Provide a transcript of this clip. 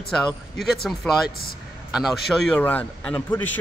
Hotel, you get some flights, and I'll show you around. And I'm pretty sure